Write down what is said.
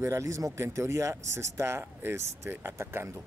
Liberalismo que en teoría se está atacando.